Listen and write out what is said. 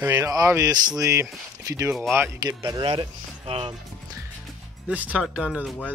I mean, obviously, if you do it a lot, you get better at it. This tucked under the